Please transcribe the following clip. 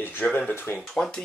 Is driven between 20